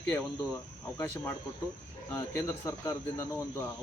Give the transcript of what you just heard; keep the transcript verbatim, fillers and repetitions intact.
ಒಂದು ಅವಕಾಶ ಮಾಡಿಕೊಟ್ಟು, ಕೇಂದ್ರ ಸರ್ಕಾರದಿಂದನೂ ಒಂದು.